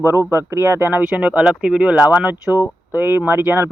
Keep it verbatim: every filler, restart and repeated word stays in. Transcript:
ભરવું પ્રક્રિયા, તેના વિશેનો એક અલગથી વિડીયો લાવવાનો જ છું, તો એ મારી ચેનલ.